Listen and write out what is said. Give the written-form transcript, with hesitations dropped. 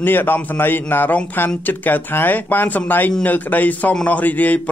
នាយឧត្តមសេនីយ៍ណារងផាន់ចិត្តកែវថែបានសម្ដែងនៅក្តីសោមនស្សរីករាយ។